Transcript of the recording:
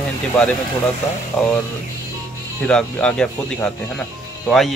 हैं इनके बारे में थोड़ा सा और फिर आगे आपको दिखाते हैं ना। तो आइए।